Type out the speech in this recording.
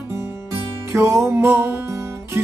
今日も。